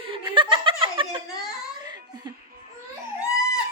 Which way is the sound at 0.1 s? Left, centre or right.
Right.